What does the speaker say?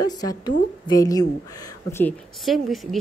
Satu value. Okay, same with this.